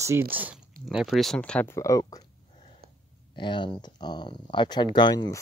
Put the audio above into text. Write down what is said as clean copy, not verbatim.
Seeds, they produce some type of oak. And I've tried growing them.